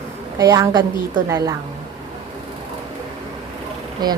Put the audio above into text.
Kaya hanggang dito na lang. Ayan.